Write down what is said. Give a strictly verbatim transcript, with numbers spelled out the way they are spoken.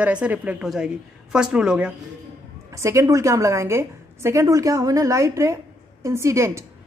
ऐसे रिफ्लेक्ट हो जाएगी। फर्स्ट रूल हो गया। सेकेंड रूल क्या हम लगाएंगे? सेकेंड रूल क्या हो ना, लाइट रे इंसिडेंट।